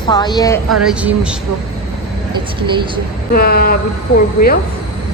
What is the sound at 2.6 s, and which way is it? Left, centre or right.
Speech, centre.